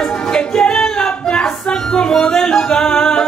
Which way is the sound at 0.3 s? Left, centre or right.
Centre.